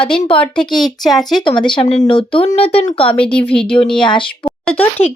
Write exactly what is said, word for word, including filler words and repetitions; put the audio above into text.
কদিন পর থেকে ইচ্ছে আছে তোমাদের সামনে নতুন নতুন কমেডি ভিডিও নিয়ে আসবো। তো ঠিক।